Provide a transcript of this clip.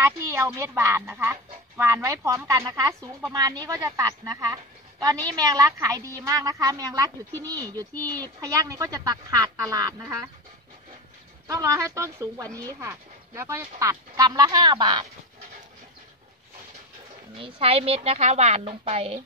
ที่เอาเม็ดหวานนะคะ หวานไว้พร้อมกันนะคะ สูงประมาณนี้ก็จะตัดนะคะ ตอนนี้แมงลักขายดีมากนะคะ แมงลักอยู่ที่นี่อยู่ที่พยัคฆ์นี้ก็จะตัดขาดตลาดนะคะ ต้องรอให้ต้นสูงกว่านี้ค่ะ แล้วก็จะตัดกำละ5 บาท นี้ใช้เม็ดนะคะ หว่านลงไป